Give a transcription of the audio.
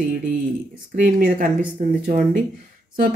CD. Screen మీద కనిపిస్తుంది చూడండి. సో.